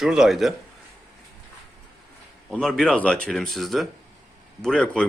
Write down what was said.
Şuradaydı. Onlar biraz daha çelimsizdi. Buraya koy.